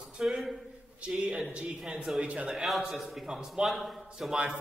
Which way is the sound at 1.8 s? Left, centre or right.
Centre.